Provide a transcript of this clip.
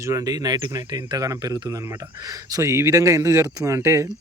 చూడండి, నైట్కి నైట్ ఇంతగానం పెరుగుతుంది అనమాట. సో ఈ విధంగా ఎందుకు జరుగుతుందంటే